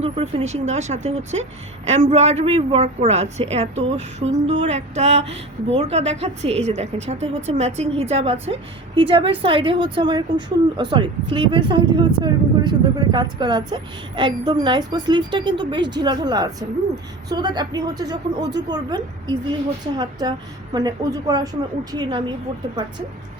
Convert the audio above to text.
করে ফিনিশিং দেওয়ার সাথে হচ্ছে এমব্রয়ডারি ওয়ার্ক করা আছে। এত সুন্দর একটা বোরকা দেখাচ্ছি, এই যে দেখেন, সাথে হচ্ছে ম্যাচিং হিজাব আছে। হিজাবের সাইডে হচ্ছে আমার এরকম সুন্দর, সরি, স্লিভের সাইডে হচ্ছে এরকম করে সুন্দর করে কাজ করা আছে, একদম নাইস। স্লিভটা কিন্তু বেশ ঢিলা ঢালা আছে, সো that আপনি হচ্ছে যখন অজু করবেন ইজিলি হচ্ছে হাতটা মানে অজু করার সময় উঠিয়ে নামিয়ে পড়তে পারছেন।